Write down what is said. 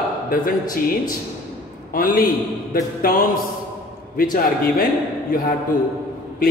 Doesn't change, only the terms which are given you have to